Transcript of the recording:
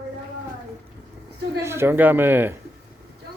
Ściągamy.